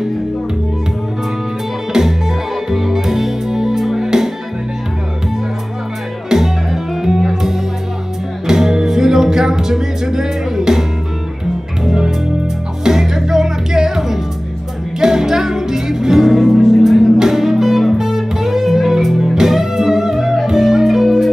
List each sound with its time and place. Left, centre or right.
1.9 s music: centre
6.3 s music: centre
8.5 s music: centre